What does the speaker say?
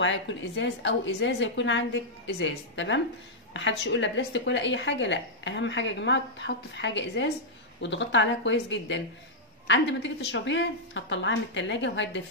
وعاء يكون ازاز أو إزازة يكون عندك ازاز، تمام. محدش يقول لا بلاستيك ولا اي حاجة، لا، اهم حاجة يا جماعة تتحط في حاجة ازاز وتغطي عليها كويس جدا. عند ما تيجي تشربيها هتطلعيها من التلاجة وهتدفيها.